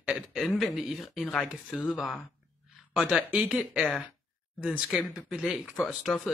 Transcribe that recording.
At anvende i en række fødevarer, og der ikke er videnskabeligt belæg for, at stoffet.